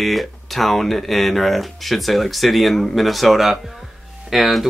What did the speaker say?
town in, or I should say like city in Minnesota. And